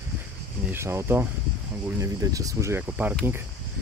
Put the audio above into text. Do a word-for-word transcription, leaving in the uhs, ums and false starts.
Mniejsza o to. Ogólnie widać, że służy jako parking.